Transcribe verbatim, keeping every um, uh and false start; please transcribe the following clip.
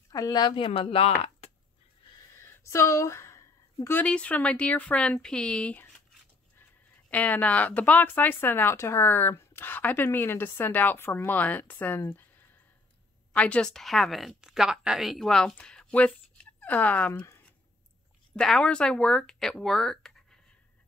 I love him a lot. So, goodies from my dear friend P. And uh, the box I sent out to her, I've been meaning to send out for months, and I just haven't got, I mean, well, with um, the hours I work at work,